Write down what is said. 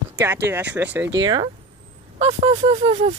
Gehört dieser Schlüssel dir? Wuff, wuff, wuff, wuff, wuff.